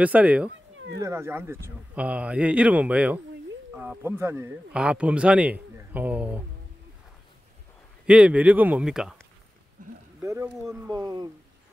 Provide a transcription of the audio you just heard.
몇 살이에요? 1년 아직 안 됐죠. 아, 얘 이름은 뭐예요? 아, 범산이에요. 아, 범산이. 예. 얘 매력은 뭡니까? 매력은 뭐.